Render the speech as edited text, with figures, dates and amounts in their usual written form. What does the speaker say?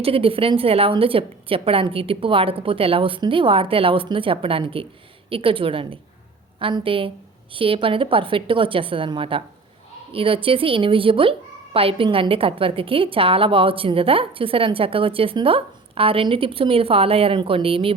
Difference ఎలా ఉందో చెప్పడానికి, టిప్పు వాడకపోతే ఎలా వస్తుంది, వాడితే ఎలా వస్తుందో చెప్పడానికి. ఇక్కడ చూడండి, అంతే, షేప్ అనేది పర్ఫెక్ట్గా వచ్చేస్తుంది అనమాట. ఇది వచ్చేసి ఇన్విజిబుల్ పైపింగ్ అండి కట్ వర్క్కి. చాలా బాగా వచ్చింది కదా, చూసారా ఎంత చక్కగా వచ్చేసిందో. ఆ రెండు టిప్స్ మీరు ఫాలో అయ్యారనుకోండి, మీ